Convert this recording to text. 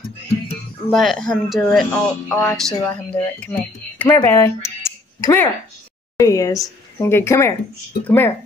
Let him do it. I'll actually let him do it. Come here. Come here, Bailey. Come here. Here he is. Okay, come here. Come here.